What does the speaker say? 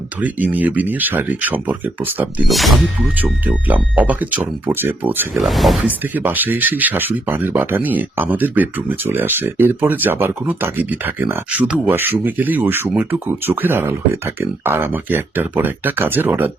ধরে ইনিয়ে বিনিয়ে শারীরিক সম্পর্কের প্রস্তাব দিল। আমি পুরো চমকে উঠলাম, অবাকের চরম পর্যায়ে পৌঁছে গেলাম। অফিস থেকে বাসায় এসেই শাশুড়ি পানের বাটা নিয়ে আমাদের বেডরুমে চলে আসে। এরপরে যাবার কোনো তাগিদই থাকে না, শুধু ওয়াশরুমে গেলেই ওই সময়টুকু চোখের আড়াল হয়ে থাকেন আর আমাকে একটার পর একটা কাজের অর্ডার।